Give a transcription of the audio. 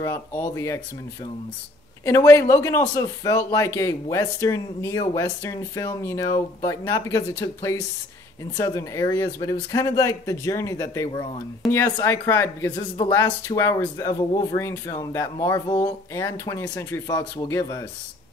Throughout all the X-Men films. In a way, Logan also felt like a Western, neo-Western film, you know, but not because it took place in southern areas, but it was kind of like the journey that they were on. And yes, I cried because this is the last 2 hours of a Wolverine film that Marvel and 20th Century Fox will give us.